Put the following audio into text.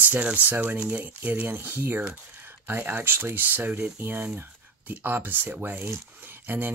Instead of sewing it in here, I actually sewed it in the opposite way. And then